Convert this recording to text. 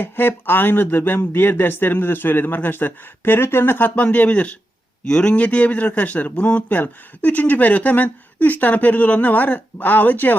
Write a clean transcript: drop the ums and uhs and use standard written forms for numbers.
Hep aynıdır. Ben diğer derslerimde de söyledim arkadaşlar. Periyot yerine katman diyebilir. Yörünge diyebilir arkadaşlar. Bunu unutmayalım. Üçüncü periyot hemen 3 tane periyot olan ne var? A ve C var.